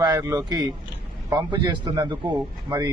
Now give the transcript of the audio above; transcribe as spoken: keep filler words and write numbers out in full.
లోకి పంపు చేస్తున్నందుకు మరి.